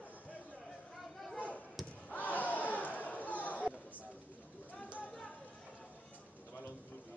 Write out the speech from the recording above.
Tó bá lọ ń dúró.